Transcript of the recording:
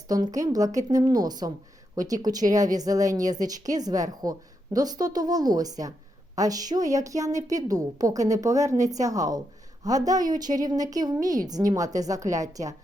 З тонким блакитним носом, оті кучеряві зелені язички зверху, достоту волосся. А що, як я не піду, поки не повернеться Гаул? Гадаю, чарівники вміють знімати закляття.